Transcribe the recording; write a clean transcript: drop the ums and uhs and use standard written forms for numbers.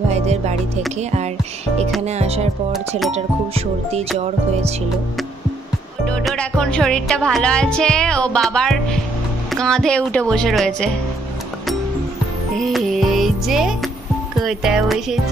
ভাইদের বাড়ি থেকে। আর এখানে আসার পর ছেলেটার খুব সর্দি জ্বর হয়েছিল। ডোডোর এখন শরীরটা ভালো আছে, ও বাবার কাঁধে উঠে বসে রয়েছে। এই যে কোথায় বসেছে।